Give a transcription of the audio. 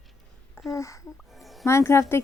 Minecraft'ta.